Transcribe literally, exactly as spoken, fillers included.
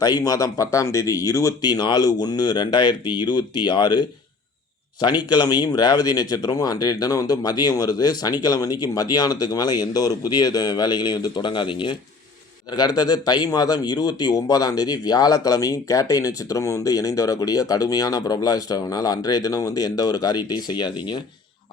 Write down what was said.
தை மாதம் பத்தாம் தேதி இருபத்தி நாலு ஒன்று ரெண்டாயிரத்தி இருபத்தி ஆறு சனிக்கிழமையும் ரேவதி நட்சத்திரமும் அன்றைய தினம் வந்து மதியம் வருது. சனிக்கிழமை அன்னைக்கு மதியானத்துக்கு மேலே எந்த ஒரு புதிய வேலைகளையும் வந்து தொடங்காதீங்க. அதற்கு அடுத்தது தை மாதம் இருபத்தி ஒன்பதாம் தேதி வியாழக்கிழமையும் கேட்டை நட்சத்திரமும் வந்து இணைந்து வரக்கூடிய கடுமையான பிரபலாஷ்டனால் அன்றைய தினம் வந்து எந்த ஒரு காரியத்தையும் செய்யாதீங்க.